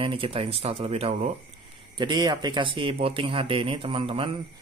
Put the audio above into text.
Ini kita install terlebih dahulu. Jadi aplikasi Booting HD ini teman-teman